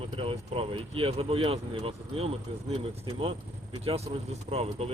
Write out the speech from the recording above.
Матеріали справи, які я зобов'язаний вас ознайомити з ними всіма під час розгляду справи, коли